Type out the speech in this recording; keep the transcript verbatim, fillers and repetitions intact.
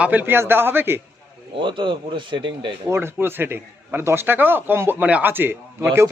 Apple পেঁয়াজ দেওয়া হবে কি? ও তো পুরো সেটিংটাই। ওর পুরো সেটিং, মানে দশ টাকাও কম ব- মানে আছে তোমার কেউ।